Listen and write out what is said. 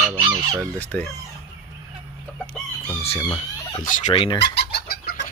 Vamos a usar el de este, ¿cómo se llama? El strainer.